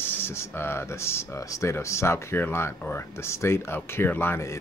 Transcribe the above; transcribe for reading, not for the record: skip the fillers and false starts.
The state of South Carolina, or the state of Carolina.